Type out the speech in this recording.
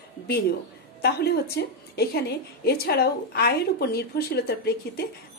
বিনিয়োগ। তাহলে হচ্ছে এখানে এছাড়াও আয়ের উপর নির্ভরশীলতার প্রেক্ষিতে।